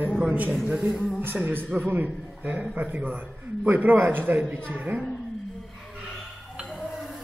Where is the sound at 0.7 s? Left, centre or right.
Right.